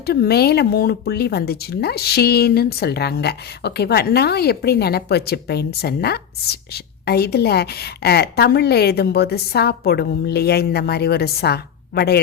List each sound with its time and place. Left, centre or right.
0.0 s speech: left